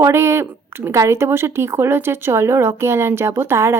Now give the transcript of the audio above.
পরে গাড়িতে বসে ঠিক হলো যে চলো রকি আইল্যান্ড যাব। তার